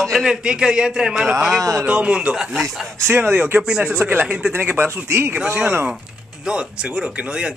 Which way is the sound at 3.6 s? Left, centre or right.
Centre.